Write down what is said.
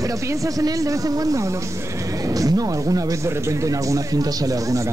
¿Pero piensas en él de vez en cuando o no? No, alguna vez de repente en alguna cinta sale alguna canción.